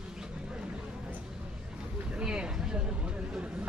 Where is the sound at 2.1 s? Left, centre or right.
Centre.